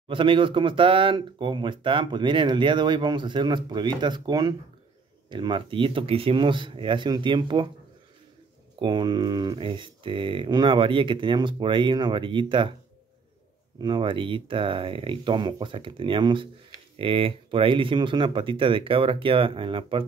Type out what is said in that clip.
Pues amigos, ¿cómo están? ¿Cómo están? Pues miren, el día de hoy vamos a hacer unas pruebitas con el martillito que hicimos hace un tiempo con una varilla que teníamos por ahí, una varillita ahí tomo, cosa que teníamos. Por ahí le hicimos una patita de cabra aquí en la parte.